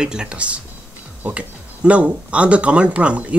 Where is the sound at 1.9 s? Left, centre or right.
Centre.